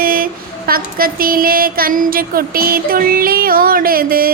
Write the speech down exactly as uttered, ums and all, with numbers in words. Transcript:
பக்கத்திலே கன்று குட்டி துள்ளி ஓடுது.